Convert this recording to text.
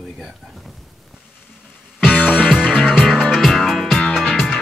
We got?